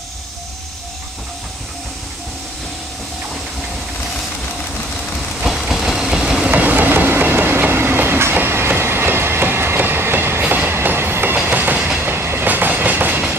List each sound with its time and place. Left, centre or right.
5.4 s vehicle: centre
6.5 s train: right
10.4 s train: right